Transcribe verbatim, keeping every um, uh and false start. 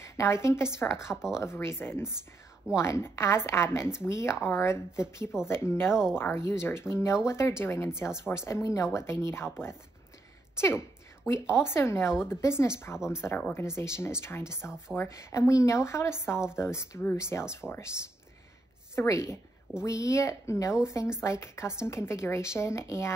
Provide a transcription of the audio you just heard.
Now, I think this for a couple of reasons. One, as admins, we are the people that know our users. We know what they're doing in Salesforce and we know what they need help with. Two, we also know the business problems that our organization is trying to solve for, and we know how to solve those through Salesforce. Three, we know things like custom configuration and